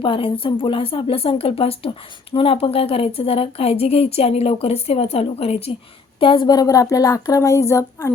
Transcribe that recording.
पारायण संपवलं असा आपला संकल्प असतो. म्हणून आपण काय करायचं, जरा काळजी घ्यायची आणि लवकरच सेवा चालू करायची. त्याचबरोबर आपल्याला 11 माळी जप आणि.